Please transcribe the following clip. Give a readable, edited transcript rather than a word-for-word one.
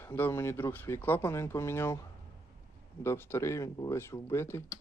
Дав мені друг свій клапан, він поміняв. Дав старий, він був весь вбитий.